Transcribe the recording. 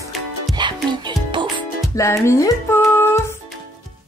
La Minute Pouf. La Minute Pouf.